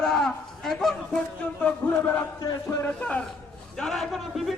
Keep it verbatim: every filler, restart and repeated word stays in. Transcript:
এখন পর্যন্ত ঘুরে বেড়াচ্ছে স্বৈরাচার, যারা এখনো বিভিন্ন।